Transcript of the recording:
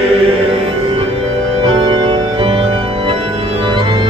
(no speech)